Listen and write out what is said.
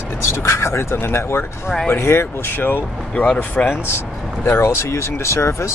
It's too crowded on the network. Right. But here it will show your other friends that are also using the service.